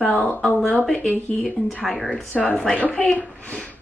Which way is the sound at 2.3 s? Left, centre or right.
Left.